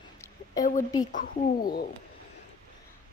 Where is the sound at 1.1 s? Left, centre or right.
Left.